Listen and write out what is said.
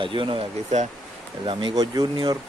Desayuno, aquí está el amigo Junior.